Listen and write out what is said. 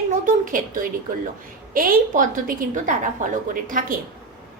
নতুন ক্ষেত তৈরি করলো। এই পদ্ধতি কিন্তু তারা ফলো করে থাকে।